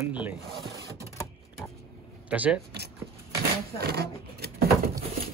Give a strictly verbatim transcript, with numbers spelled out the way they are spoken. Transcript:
That's it? That's it.